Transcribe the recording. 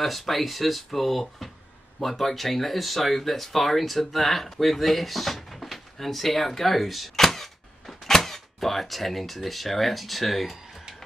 Spacers for my bike chain letters, so let's fire into that with this and see how it goes. Fire 10 into this, shall we? That's 2.